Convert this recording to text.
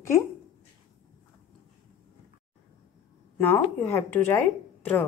Okay. Now you have to write tra.